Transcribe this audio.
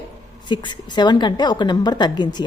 6 7 కంటే ఒక నెంబర్ తగ్గించి.